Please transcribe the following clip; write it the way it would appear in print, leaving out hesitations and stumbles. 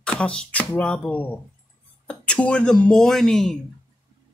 Cause trouble. At 2 in the morning.